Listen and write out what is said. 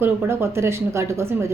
కూడా కొత్త ration card కోసం ఎదురు.